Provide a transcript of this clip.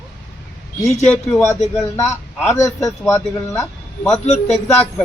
BJP ವಾದಿಗಳನ್ನ, RSS ವಾದಿಗಳನ್ನ ಮೊದಲು ತೆಗೆದಾಕ್ಬೇಕು.